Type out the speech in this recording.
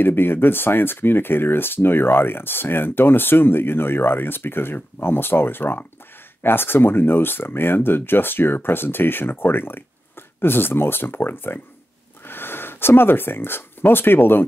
To being a good science communicator is to know your audience, and don't assume that you know your audience because you're almost always wrong. Ask someone who knows them and adjust your presentation accordingly. This is the most important thing. Some other things. Most people don't